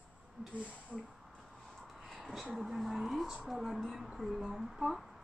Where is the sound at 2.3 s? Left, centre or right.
Centre.